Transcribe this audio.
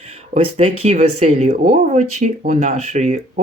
Ось такі веселі овочі у нашої.